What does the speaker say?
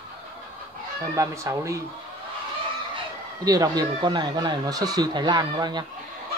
Hơn 36 ly. Cái điều đặc biệt của con này nó xuất xứ Thái Lan các bác nhá.